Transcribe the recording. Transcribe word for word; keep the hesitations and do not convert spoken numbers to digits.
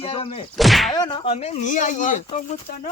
યાર અમે. આવ્યો ને અમે નહીં આવીએ. તો હું તને.